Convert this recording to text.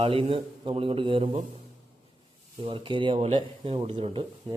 ഹാളിൽ നിന്ന് നമ്മളിങ്ങോട്ട് കയറുമ്പം ഒരു വർക്ക് ഏരിയ പോലെ ഇങ്ങനെ കൊടുത്തിട്ടുണ്ട്.